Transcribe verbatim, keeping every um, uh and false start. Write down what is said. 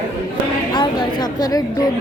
আর guys, আপনারা।